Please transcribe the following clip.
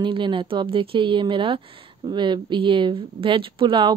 लेना है। तो अब देखिए ये मेरा ये वेज पुलाव।